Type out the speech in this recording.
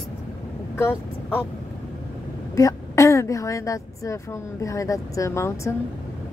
Got up behind that from behind that mountain.